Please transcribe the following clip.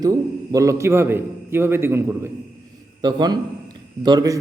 বলল, কিভাবে কিভাবে দ্বিগুণ করবে? তখন দরবেশ।